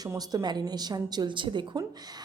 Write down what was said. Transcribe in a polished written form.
সমস্ত ম্যারিনেশান চলছে দেখুন।